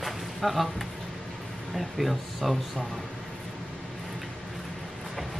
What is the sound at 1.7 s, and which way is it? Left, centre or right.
Speech, centre.